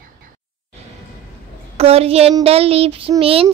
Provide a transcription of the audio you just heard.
Coriander leaves means.